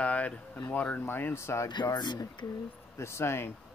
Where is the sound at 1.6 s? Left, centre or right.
Left.